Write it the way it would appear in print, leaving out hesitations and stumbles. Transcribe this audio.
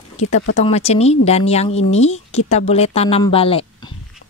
Kita potong macam ni dan yang ini kita boleh tanam balik.